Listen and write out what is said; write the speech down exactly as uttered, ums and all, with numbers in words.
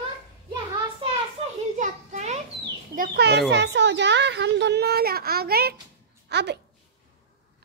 ये हाथ से ऐसा हिल जाता है, देखो ऐसा ऐसा हो जा। हम दोनों आ गए। अब।